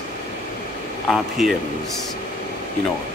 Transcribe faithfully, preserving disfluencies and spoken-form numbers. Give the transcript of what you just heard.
R P Ms, you know,